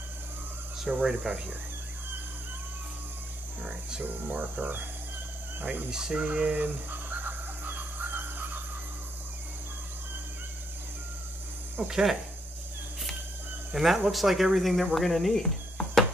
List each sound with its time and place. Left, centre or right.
0.8 s speech: centre
4.3 s speech: right
5.9 s speech: centre
6.1 s speech: right
6.9 s a sound: right
11.9 s speech: centre
13.7 s speech: centre
15.0 s a sound: centre